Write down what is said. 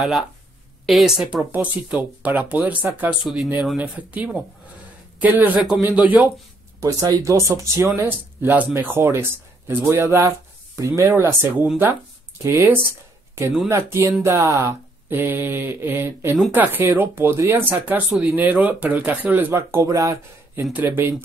Para ese propósito, para poder sacar su dinero en efectivo. ¿Qué les recomiendo yo? Pues hay dos opciones, las mejores. Les voy a dar primero la segunda, que es que en una tienda, en un cajero, podrían sacar su dinero, pero el cajero les va a cobrar entre